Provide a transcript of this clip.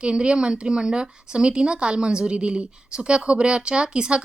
केंद्रीय मंत्रिमंडळ समितीनं काल मंजुरी दिली. सुक्या खोबऱ्याच्या किसा.